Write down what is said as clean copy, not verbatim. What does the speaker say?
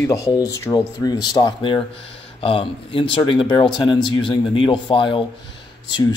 The holes drilled through the stock there. Inserting the barrel tenons using the needle file to